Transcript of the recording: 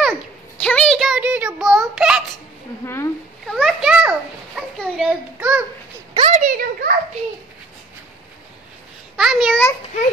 Can we go to the ball pit? Mm-hmm. Come, let's go. Let's go to the ball pit. Mommy, let's play.